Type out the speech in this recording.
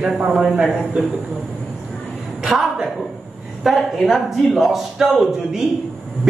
Permanent magnet তৈরি করতে পারবে। থার্ড দেখো, তার এনার্জি লসটাও যদি